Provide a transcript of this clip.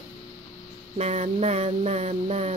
Ma ma ma ma.